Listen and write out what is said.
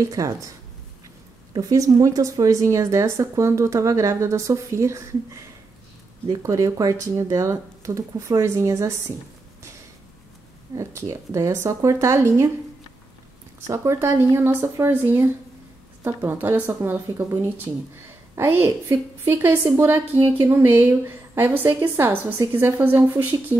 Delicado. Eu fiz muitas florzinhas dessa quando eu tava grávida da Sofia. Decorei o quartinho dela tudo com florzinhas assim. Aqui, ó. Daí é só cortar a linha. Só cortar a linha, a nossa florzinha está pronta. Olha só como ela fica bonitinha. Aí, fica esse buraquinho aqui no meio. Aí, você que sabe, se você quiser fazer um fuxiquinho.